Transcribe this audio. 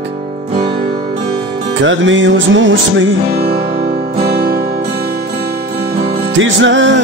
Kad mi uzmu smi, ti znaš.